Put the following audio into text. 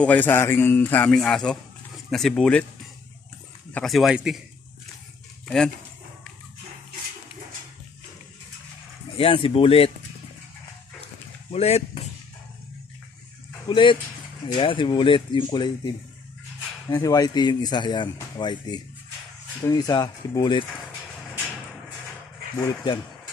Kayo sa aming aso na si Bullet saka si Whitey. Ayan. Ayan si Bullet. Bullet. Bullet. Ayan si Bullet, yung kulay itim. Ayan si Whitey yung isa, ayan, Whitey. Ito yung isa, si Bullet. Bullet yan.